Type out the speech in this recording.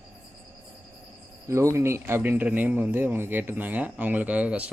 லோகினி அப்படின்ற நேம் வந்து அவங்க கேட்டிருந்தாங்க. அவங்களுக்காக.